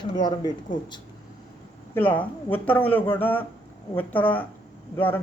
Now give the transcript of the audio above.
ద్వారం పెట్టుకోవచ్చు. ఇలా ఉత్తరంలో కూడా ఉత్తర ద్వారం.